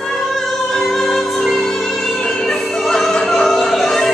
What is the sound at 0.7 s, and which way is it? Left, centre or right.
Music, centre.